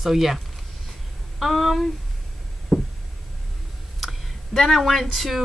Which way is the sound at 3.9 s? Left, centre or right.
Centre.